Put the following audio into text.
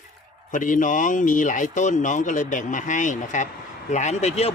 พอดีน้องมีหลายต้นน้องก็เลยแบ่งมาให้นะครับ หลานไปเที่ยว